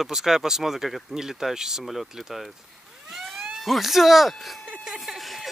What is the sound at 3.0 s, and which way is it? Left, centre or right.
Police car, centre.